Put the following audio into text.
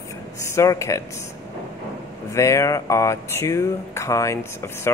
Circuits. There are two kinds of